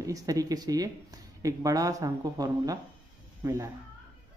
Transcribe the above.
इस तरीके से ये एक बड़ा सा हमको फॉर्मूला मिला है।